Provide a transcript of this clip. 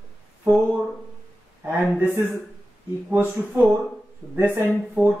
4 and this is equals to 4. So this and 4